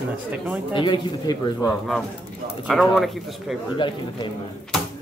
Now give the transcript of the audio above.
And a sticker like that? And you gotta keep the paper as well. No. I don't want to keep this paper. You gotta keep the paper.